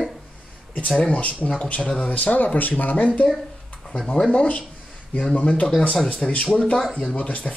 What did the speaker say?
Echaremos una cucharada de sal aproximadamente, removemos y en el momento que la sal esté disuelta y el bote esté